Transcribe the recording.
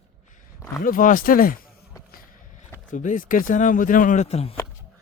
നമ്മൾ ഫാസ്റ്റല്ലേ? സുബഹി നിസ്കരിച്ചാനാകുമ്പോഴത്തേനും നമ്മളിവിടെ എത്തണം.